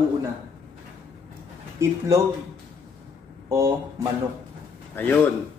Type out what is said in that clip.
Una, itlog o manok? Ayun.